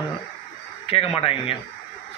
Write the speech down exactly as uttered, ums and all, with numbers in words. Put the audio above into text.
கேட்க மாட்டாங்க.